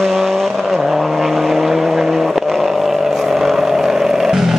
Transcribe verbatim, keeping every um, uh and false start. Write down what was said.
(no speech)